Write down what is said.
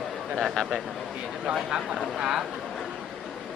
ได้ครับได้ครับ โอเคเรียบร้อยครับขอบคุณครับ